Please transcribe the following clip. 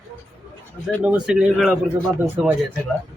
साहेब नमस्ते. सगळे वेळापूरचा मातंग समाज आहे सगळा.